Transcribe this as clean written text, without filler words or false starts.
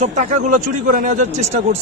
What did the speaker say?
সব টাকাগুলো চুরি করে নেওয়ার চেষ্টা করছে।